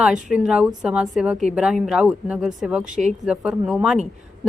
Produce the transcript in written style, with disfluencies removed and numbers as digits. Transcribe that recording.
अश्विन राऊत, समाजसेवक इब्राहिम राऊत, नगरसेवक शेख जफर नोमानी.